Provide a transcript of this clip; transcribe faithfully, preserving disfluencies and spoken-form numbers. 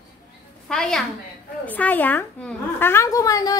Sayang. Sayang? 응. 아, 한국말로.